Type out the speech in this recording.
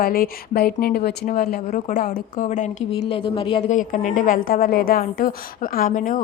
బయట నుండి వచ్చిన వాళ్ళు ఎవరు కూడా అడుక్కోవడానికి వీల్లేదు, మర్యాదగా ఇక్కడి నుండి వెళ్తావా లేదా అంటూ ఆమెను.